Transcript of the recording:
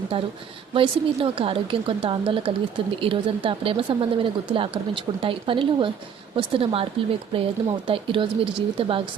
ఉంటారు. వయసు మీరిన ఒక ఆరోగ్యం కొంత ఆందోళన కలిగిస్తుంది. ఈ రోజంతా ప్రేమ సంబంధమైన గుర్తులు ఆక్రమించుకుంటాయి. పనిలో వస్తున్న మార్పులు మీకు ప్రయోజనం అవుతాయి. ఈరోజు మీరు జీవిత భాగస్వామి.